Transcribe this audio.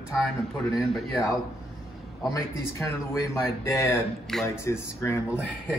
Time and put it in, but yeah, I'll make these kind of the way my dad likes his scrambled